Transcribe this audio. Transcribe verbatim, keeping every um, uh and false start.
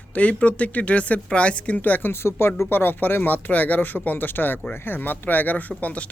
তো এই প্রত্যেকটি ড্রেসের প্রাইস কিন্তু এখন সুপার ডুপার অফারে মাত্র এগারোশো পঞ্চাশ টাকা করে। হ্যাঁ, মাত্র এগারোশো পঞ্চাশ।